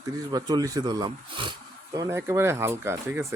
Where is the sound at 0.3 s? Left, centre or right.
Centre.